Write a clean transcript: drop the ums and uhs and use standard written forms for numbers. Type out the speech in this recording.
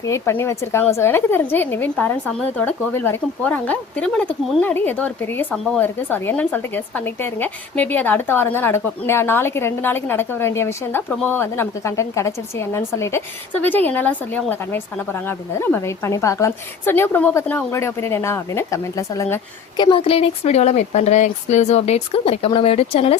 Create பண்ணி வச்சிருக்காங்க. So எனக்கு தெரிஞ்சு நிவின் பேரண்ட்ஸ் சம்மதத்தோட கோவில் வரைக்கும் போறாங்க. திருமணத்துக்கு முன்னாடி ஏதோ ஒரு பெரிய சம்பவம் இருக்கு. ஸோ அது என்னன்னு சொல்லிட்டு கெஸ் பண்ணிக்கிட்டே இருங்க. மேபி அது அடுத்த வாரம் தான் நடக்கும். நாளைக்கு 2 நாளைக்கு நடக்க வேண்டிய விஷயம் தான். ப்ரோமோவை வந்து நமக்கு கண்டென்ட் கிடைச்சிருச்சு என்னன்னு சொல்லிட்டு. ஸோ விஜய் என்னெல்லாம் சொல்லி அவங்களை கன்வின்ஸ் பண்ண போறாங்க அப்படின்றத நம்ம வெயிட் பண்ணி பார்க்கலாம். So new promo பத்தினா உங்களுடைய ஒப்பீனியன் என்ன அப்படின்னு கமெண்ட்ல சொல்லுங்க. ஓகே மக்களே, நெக்ஸ்ட் வீடியோவில் மீட் பண்றேன். எக்ஸ்க்ளூசிவ் அப்டேட்ஸ்க்கு மறக்காம நம்ம யூடியூப் சேனலை.